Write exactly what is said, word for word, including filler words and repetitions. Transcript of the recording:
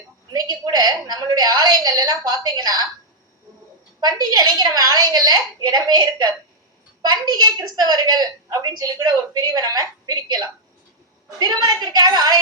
இன்னைக்கு கூட நம்மளுடைய ஆலயங்கள்ல எல்லாம் பாத்தீங்கன்னா பண்டிகை அன்னைக்கு நம்ம ஆலயங்கள்ல இடமே இருக்காது. பண்டிகை கிறிஸ்தவர்கள் அப்படின்னு சொல்லி கூட ஒரு பிரிவை நம்ம பிரிக்கலாம். திருமணத்திற்காக ஆலய.